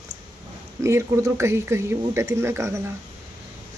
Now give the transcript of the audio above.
ನೀರು ಕುಡಿದ್ರೂ ಕಹಿ ಕಹಿ, ಊಟ ತಿನ್ನೋಕ್ಕಾಗಲ್ಲ.